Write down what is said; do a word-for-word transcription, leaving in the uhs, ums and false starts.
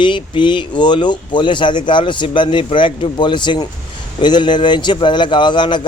డిపిఓలు, police అధికారులు, సిబ్బంది proactive policing విధులు నిర్వహించి ప్రజలకు అవగాహన.